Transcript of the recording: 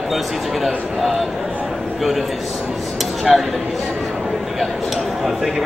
Proceeds are going to go to his charity that he's put together. So. Thank you.